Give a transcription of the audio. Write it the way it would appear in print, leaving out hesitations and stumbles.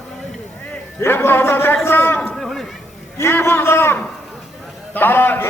কিন্তু আমরা দেখলাম, কি বুঝলাম, তারা।